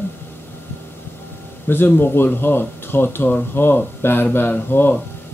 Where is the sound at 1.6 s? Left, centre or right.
Left.